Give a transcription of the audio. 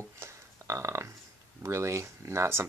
Really not something.